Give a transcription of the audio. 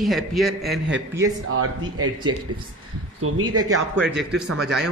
Happier and happiest are the adjectives. तो उम्मीद है कि आपको एडजेक्टिव समझ आए।